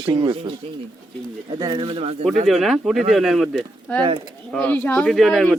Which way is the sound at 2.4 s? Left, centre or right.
Centre.